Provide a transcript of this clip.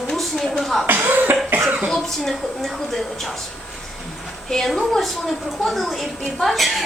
Гусені вигадували, щоб хлопці не ходили часом. І, ну, ось вони приходили і бачать,